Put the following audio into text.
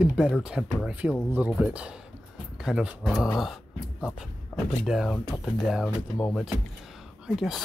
In better temper. I feel a little bit kind of up and down, up and down at the moment. I guess.